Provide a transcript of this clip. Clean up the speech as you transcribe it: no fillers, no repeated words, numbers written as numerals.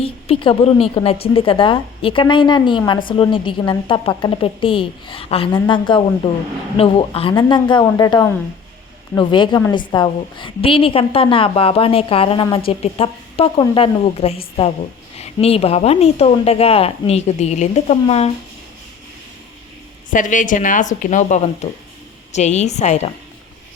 తీపి కబురు నీకు నచ్చింది కదా. ఇకనైనా నీ మనసులోని దిగునంతా పక్కన పెట్టి ఆనందంగా ఉండు. నువ్వు ఆనందంగా ఉండటం నువ్వే గమనిస్తావు. దీనికంతా నా బాబానే కారణం అని చెప్పి తప్పకుండా నువ్వు గ్రహిస్తావు. నీ బాబా నీతో ఉండగా నీకు దిగులెందుకమ్మా? సర్వే జనా సుఖినో భవంతు. జై సాయిరామ్.